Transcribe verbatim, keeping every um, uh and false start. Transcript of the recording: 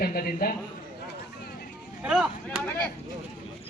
ತಂಡದಿಂದ.